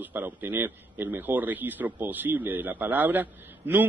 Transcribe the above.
Para obtener el mejor registro posible de la palabra, nunca.